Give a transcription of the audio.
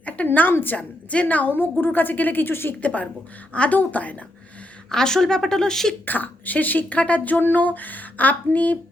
একটা নাম চান যে না, অমুক গুরুর কাছে গেলে কিছু শিখতে পারবো। আদৌ তাই না। আসল ব্যাপারটা হলো শিক্ষা। সে শিক্ষাটার জন্য আপনি